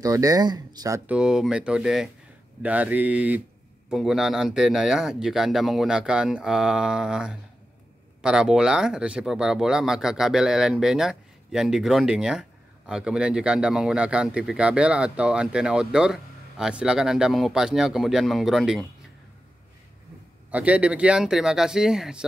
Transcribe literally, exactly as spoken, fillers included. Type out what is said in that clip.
Metode, satu metode dari penggunaan antena ya. Jika Anda menggunakan uh, parabola, receiver parabola, maka kabel L N B-nya yang di grounding ya. Uh, kemudian jika Anda menggunakan T V kabel atau antena outdoor, uh, silakan Anda mengupasnya kemudian menggrounding. Oke, demikian, terima kasih.